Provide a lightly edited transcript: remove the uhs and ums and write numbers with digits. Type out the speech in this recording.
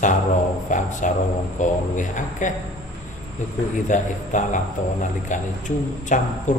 Fa aksara mongko luwih akeh iku idza ikhtalata nalikane campur.